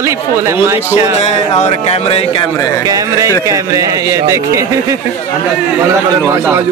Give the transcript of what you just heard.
ही फूल है, फूल ही फूल है और कैमरे ही कैमरे हैं। कैमरे ही कैमरे हैं, ये देखें।